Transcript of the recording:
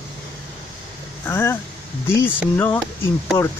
This not important.